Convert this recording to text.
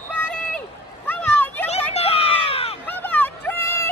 Buddy! Come on, you can do it! Come on, Drake!